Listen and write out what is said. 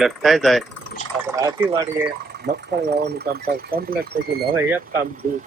થઈ જાય. આપણે આખી વાડીએ મગફળી વાવવાનું કામકાજ કમ્પ્લીટ થઈ ગયું. હવે એક કામ.